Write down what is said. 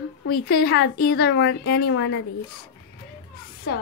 We could have either one, any one of these. So.